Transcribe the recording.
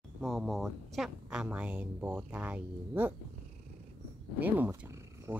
ももちゃん、甘えん坊タイム。ねえ、ももちゃん。こう。